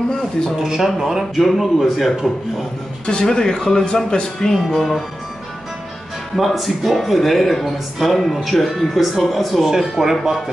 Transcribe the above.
Quanto c'hanno ora? Giorno 2 si è accoppiata. Sì, si vede che con le zampe spingono. Ma si può vedere come stanno? Cioè, in questo caso. Se il cuore batte.